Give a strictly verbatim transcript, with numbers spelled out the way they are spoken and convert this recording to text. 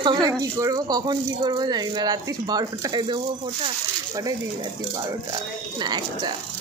আমরা কি করবো, কখন কি করবো জানি না। রাত্রির বারোটায় দেবো ফোঁটা, কটায় দিই? রাত্রি বারোটা না একটা।